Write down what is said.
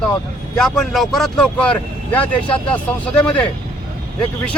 आहोत की आपण लवकरात लवकर या देशातल्या संसदेमध्ये एक विशेष.